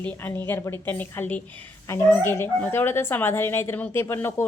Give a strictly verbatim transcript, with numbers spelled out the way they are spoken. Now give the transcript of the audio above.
आणि गडबडीत त्यांनी खाल्ली आणि मग गेले. मग तेवढं तर समाधानी, नाही तर मग ते पण नको.